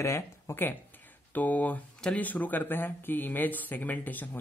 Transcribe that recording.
रहे हैं। ओके, तो चलिए शुरू करते हैं कि इमेज सेगमेंटेशन।